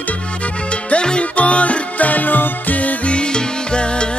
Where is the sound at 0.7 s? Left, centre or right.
Left.